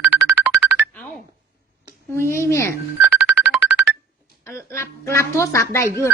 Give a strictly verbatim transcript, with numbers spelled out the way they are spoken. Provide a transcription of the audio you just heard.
เอา โอ้ยแม่ รับรับโทรศัพท์ได้อยู่